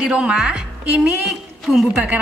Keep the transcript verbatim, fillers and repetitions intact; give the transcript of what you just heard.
Di rumah ini bumbu bakar.